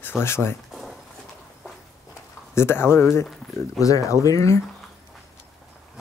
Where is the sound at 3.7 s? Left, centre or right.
Left.